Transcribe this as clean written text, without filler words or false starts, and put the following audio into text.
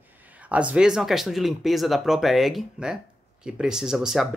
Às vezes é uma questão de limpeza da própria egg, né? Que precisa você abrir.